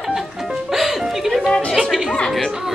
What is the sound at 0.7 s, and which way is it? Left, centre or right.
Music, centre.